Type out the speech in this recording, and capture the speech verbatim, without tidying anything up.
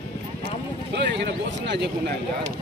এখানে বস না যে কোনো।